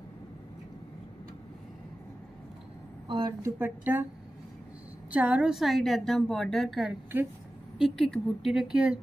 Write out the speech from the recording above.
और दुपट्टा चारों side ऐदां border करके एक एक बूटी रखी है।